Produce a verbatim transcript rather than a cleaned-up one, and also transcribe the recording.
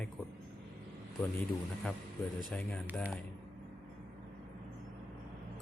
กด ตัวนี้ดูนะครับเพื่อจะใช้งานได้